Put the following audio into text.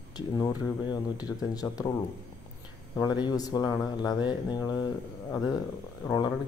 100 രൂപയോ 125 അത്രേ ഉള്ളൂ. വളരെ യൂസ്ഫുള്ളാണ്. അല്ലാതെ നിങ്ങൾ അത് റോളർ.